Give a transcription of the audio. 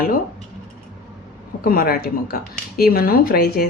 ఒక మరాఠీ ముక్క. ఇవి మనం ఫ్రై.